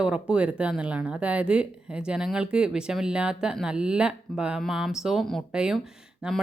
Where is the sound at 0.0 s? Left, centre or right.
Centre.